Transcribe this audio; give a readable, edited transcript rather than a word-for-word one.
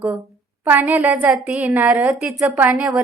पाण्याला जाती नार, तिचं पाण्यावर.